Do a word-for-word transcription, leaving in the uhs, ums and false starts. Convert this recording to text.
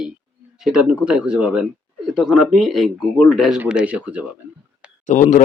সেটা আপনি কোথায় খুঁজে পাবেন? তখন আপনি এই গুগল ড্যাশবোর্ডে এসে খুঁজে পাবেন। তো বন্ধুরা।